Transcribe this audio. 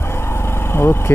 Okay.